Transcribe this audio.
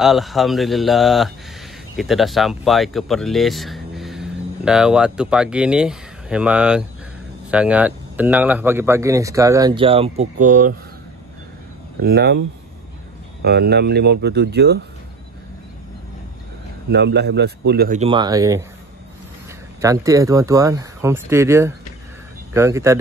Alhamdulillah, kita dah sampai ke Perlis. Dan waktu pagi ni memang sangat tenang lah pagi-pagi ni. Sekarang jam pukul 6, 6.57, 16 bulan 10 hari Jumaat hari ni. Cantik eh tuan-tuan homestay dia. Sekarang kita ada.